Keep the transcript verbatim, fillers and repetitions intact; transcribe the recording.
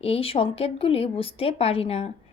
এই সংকেতগুলি বুঝতে পারি না।